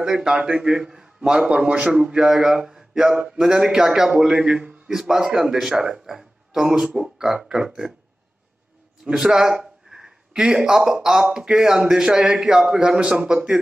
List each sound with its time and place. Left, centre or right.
0.0 s a man's voice: centre
9.1 s a man's voice: centre